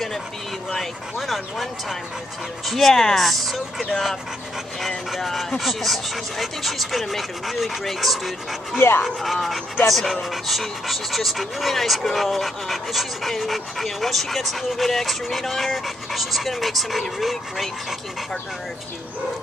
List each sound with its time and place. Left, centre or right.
1.1 s speech: centre
4.8 s speech: centre
8.7 s speech: left
9.0 s speech: centre